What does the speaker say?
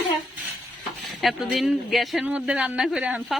এতদিন গ্যাসের মধ্যে রান্না করে এখন।